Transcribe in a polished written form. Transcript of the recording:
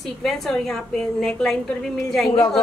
Sequence और यहाँ पे नेक लाइन पर भी मिल जाएंगे।